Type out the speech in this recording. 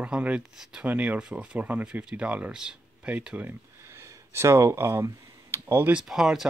$420 or $450 paid to him. So all these parts